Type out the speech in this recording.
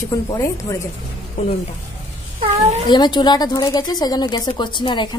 কিছুক্ষণ পরে ধরে যাবে উনুনটা। এই আমার চুলাটা ধরে গেছে, সেই জন্য গ্যাসে করছি না। আর এখানে।